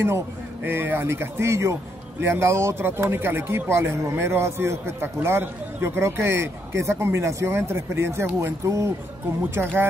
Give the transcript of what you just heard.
Ali Castillo, le han dado otra tónica al equipo. Alex Romero ha sido espectacular. Yo creo que esa combinación entre experiencia y juventud, con muchas ganas.